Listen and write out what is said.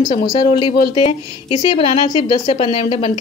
Samosa role ही बोलते हैं। इसे बनाना सिर्फ 10 से 15 मिनट बन।